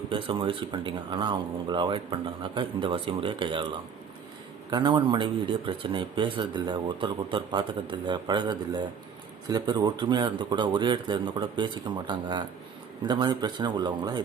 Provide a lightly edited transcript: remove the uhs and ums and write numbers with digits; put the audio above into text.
பேச முயற்சி பண்ணுறீங்க, ஆனால் அவங்க உங்களை அவாய்ட் பண்ணுறாங்கனாக்கா இந்த வசிமுறையை கையாளலாம். கணவன் மனைவி இடையே பிரச்சனை, பேசுறதில்ல, ஒருத்தருக்கு ஒருத்தர் பார்த்துக்கிறதில்ல, பழகிறதில்ல. சில பேர் ஒற்றுமையாக இருந்து கூட ஒரே இடத்துல இருந்து கூட பேசிக்க மாட்டாங்க. இந்த மாதிரி பிரச்சனை உள்ளவங்கள.